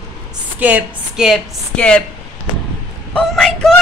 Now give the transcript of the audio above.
Skip, skip, skip. Oh my god!